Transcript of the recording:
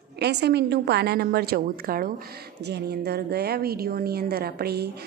એસાઇનમેન્ટનું પાના નંબર 14 કાઢો, જેની અંદર ગયા વિડીયોની અંદર આપણે.